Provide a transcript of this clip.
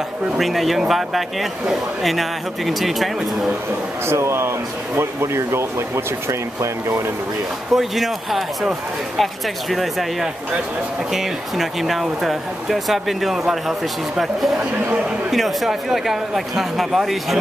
Bring that young vibe back in, and I hope to continue training with him. So, what are your goals? Like, what's your training plan going into Rio? Well, you know, so after Texas Relays, I came down with so I've been dealing with a lot of health issues, but you know, so I feel like my body and